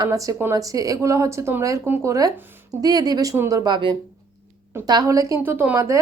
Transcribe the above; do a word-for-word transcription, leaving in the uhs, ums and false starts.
আনাচে কোনাচে এগুলো হচ্ছে তোমরা এরকম করে দিয়ে দিবে সুন্দরভাবে, তাহলে কিন্তু তোমাদের।